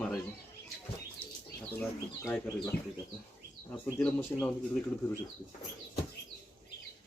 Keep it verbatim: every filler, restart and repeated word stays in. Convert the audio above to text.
मारायची. आता दाखवतो काय करायला लागते ते. आपण आपण तिला मशीन लावून इकडे तिकडे फिरू शकतो.